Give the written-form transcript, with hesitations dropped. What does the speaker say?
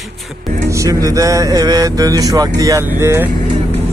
Şimdi de eve dönüş vakti geldi.